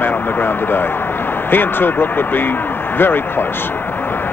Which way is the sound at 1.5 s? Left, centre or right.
Left.